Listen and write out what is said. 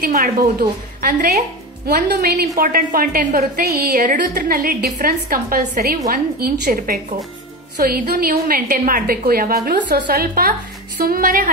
ಮಾಡಬಹುದು. ಅಂದ್ರೆ ಒಂದು main important point ಏನ್ ಬರುತ್ತೆ, ಈ ಎರಡೂತ್ರಲ್ಲಿ difference compulsory 1 inch ಇರಬೇಕು. ಸೊ ಇದು ನೀವು ಮೇಂಟೈನ್ ಮಾಡಬೇಕು ಯಾವಾಗ್ಲೂ. ಸೊ ಸ್ವಲ್ಪ ಸುಮ್ಮನೆ.